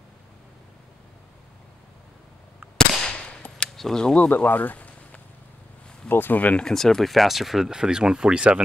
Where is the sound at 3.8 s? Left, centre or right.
Centre.